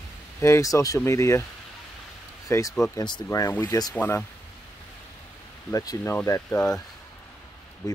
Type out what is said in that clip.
Hey, social media, Facebook, Instagram. We just want to let you know that we